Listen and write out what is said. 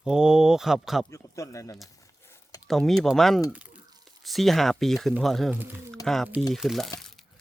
โอ้ครับครับ อยู่กับต้นนั่นน่ะ ต้องมีประมาณ4-5 ปีขึ้นพ่อใช่ไหม5 ปีขึ้นละ